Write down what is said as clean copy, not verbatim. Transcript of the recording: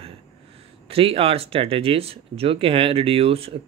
3R strategies जो कि हैं रिड्यूस,